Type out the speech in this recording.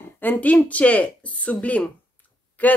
În timp ce Sublim, că